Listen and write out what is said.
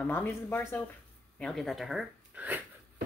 My mom uses bar soap. Maybe I'll give that to her.